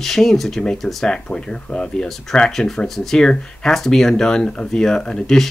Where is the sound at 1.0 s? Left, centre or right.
Centre.